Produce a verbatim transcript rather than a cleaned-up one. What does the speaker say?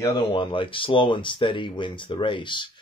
The other one, like slow and steady wins the race.